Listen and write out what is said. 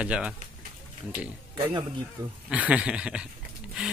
Aja, Pak, nantinya. Kayaknya begitu.